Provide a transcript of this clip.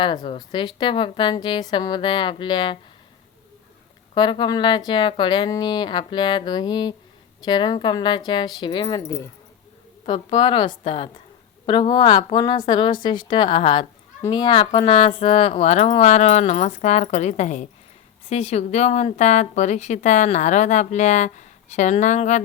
असो. श्रेष्ठ भक्तांचे समुदाय आपल्या करकमलाच्या कळ्यांनी आपल्या दोन्ही चरणकमलाच्या सेवेमध्ये तत्पर असतात. प्रभू, आपणच सर्वश्रेष्ठ आहात. मी आपणास वारंवार नमस्कार करीत आहे. श्री शुकदेव म्हणतात, परीक्षिता, नारद आपल्या शरणागत.